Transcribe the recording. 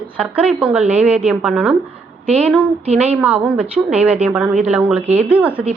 சர்க்கரை பொங்கல் நைவேத்தியம் பண்ணணும். தேனும் தினை மாவும் வச்சும் நைவேத்தியம் பண்ணணும். இதில் உங்களுக்கு எது வசதி.